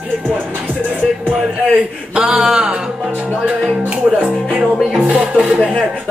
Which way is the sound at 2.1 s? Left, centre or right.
Centre.